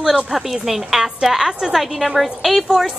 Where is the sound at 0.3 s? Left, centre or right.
Centre.